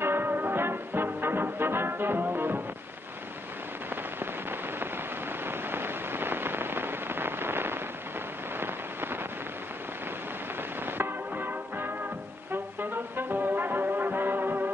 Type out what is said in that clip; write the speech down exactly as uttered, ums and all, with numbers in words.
(no speech)